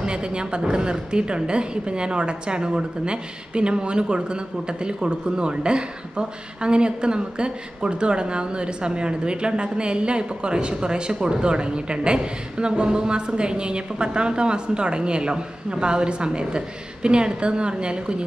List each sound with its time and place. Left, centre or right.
0.0 s a woman's voice: right